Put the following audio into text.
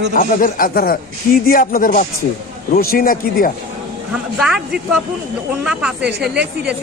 আপনাদের তারা কি দিয়ে আপনাদের বাঁচছে, রশি না কি দিয়া? যার যে তখন অন্য পাশে সেলে সিরে।